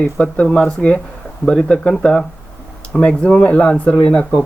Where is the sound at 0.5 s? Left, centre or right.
Centre.